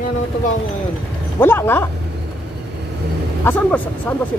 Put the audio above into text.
Ano trabaho mo ngayon? Wala nga. Asan ba, saan ba sila?